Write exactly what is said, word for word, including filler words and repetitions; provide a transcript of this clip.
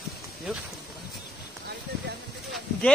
Yuk.